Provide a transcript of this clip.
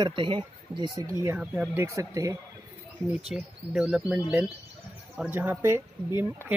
करते हैं, जैसे कि यहाँ पे आप देख सकते हैं नीचे डेवलपमेंट लेंथ और जहाँ पे बीम।